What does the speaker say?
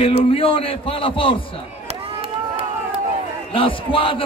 L'unione fa la forza. La squadra.